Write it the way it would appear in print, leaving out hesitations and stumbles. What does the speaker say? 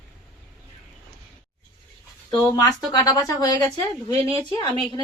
তো মাছ তো কাটা বাছা হয়ে গেছে, ধুয়ে নিয়েছি। আমি এখানে।